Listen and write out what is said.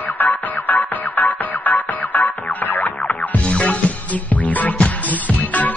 (no speech)